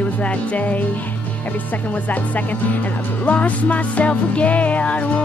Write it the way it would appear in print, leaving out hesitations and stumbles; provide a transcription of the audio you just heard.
Was that day, every second was that second, and I've lost myself again.